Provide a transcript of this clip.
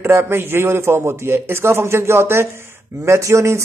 Trap में यही वाली फॉर्म होती है। इसका फंक्शन क्या होता है? मेथियोनिन।